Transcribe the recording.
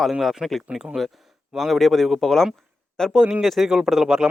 ஆளுங்கிற ஆப்ஷனை கிளிக் பண்ணிக்கோங்க. வாங்க வீடியோ பதிவுக்கு போகலாம். தற்போது நீங்கள் செய்திகள் படத்தில் பார்க்கலாம்.